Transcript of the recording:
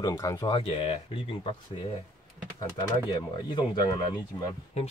간소하게 리빙 박스에 간단하게 뭐 이동장은 아니지만.